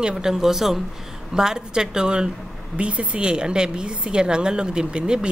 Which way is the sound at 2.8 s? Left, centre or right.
Right.